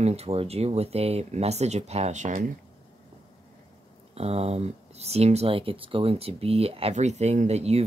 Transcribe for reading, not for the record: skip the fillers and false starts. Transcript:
Towards you with a message of passion. Seems like it's going to be everything that you've